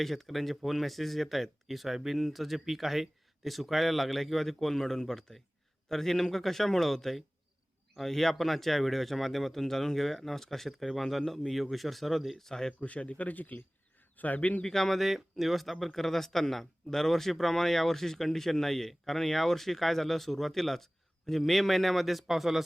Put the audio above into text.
काही शेतकऱ्यांचे phone message येत आहेत की सोयाबीनचं जे पीक आहे ते सुकायला लागलं आहे किंवा ते कोलमडून पडतं आहे. तर हे नेमकं कशामुळं होतं आहे हे आपण आजच्या या व्हिडिओच्या माध्यमातून जाणून घेऊया. नमस्कार शेतकरी बांधवांनो, मी योगेश्वर सरोदे, सहाय्यक कृषी अधिकारी चिखली. सोयाबीन पिकामध्ये व्यवस्थापन करत असताना दरवर्षीप्रमाणे यावर्षीची कंडिशन नाही आहे, कारण यावर्षी काय झालं, सुरुवातीलाच म्हणजे मे महिन्यामध्येच पावसाला.